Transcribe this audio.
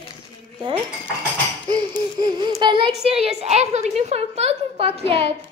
Huh? Het lijkt serieus echt dat ik nu gewoon een Pokémon pakje heb.